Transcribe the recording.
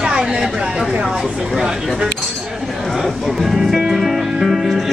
Okay.